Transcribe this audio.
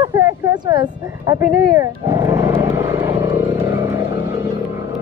Merry Christmas. Happy New Year.